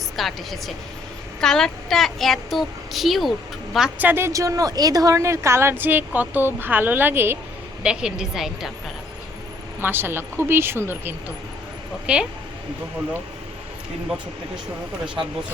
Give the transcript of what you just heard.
Skirt এসেছে। কালারটা এত কিউট, বাচ্চাদের জন্য এ ধরনের কালার যে কত ভালো লাগে। দেখেন ডিজাইনটা আপনারা, মাশাআল্লাহ খুবই সুন্দর কিন্তু। ওকে, কিন্তু হলো 3 বছর থেকে শুরু করে 7 বছর।